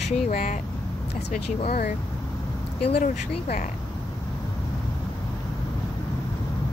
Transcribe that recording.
Tree rat. That's what you are. You little tree rat.